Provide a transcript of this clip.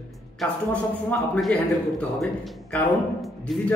Customer সবসময় আপনাকে handle করতে হবে, কারণ ডিজিটাল।